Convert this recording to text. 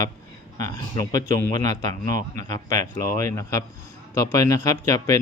หลวงพ่อจงวัดนาต่างนอกนะครับ800นะครับ ต่อไปนะครับจะเป็น